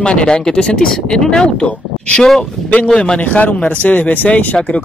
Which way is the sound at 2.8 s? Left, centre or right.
Left.